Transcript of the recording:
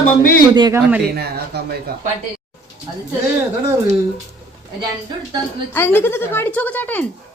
Mummy. പുതിയ കമ്മല്. നിക്ക് നിക്ക്, കടിച്ചോക്ക് ചേട്ടൻ.